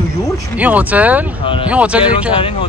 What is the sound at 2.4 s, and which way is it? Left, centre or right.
Speech, centre.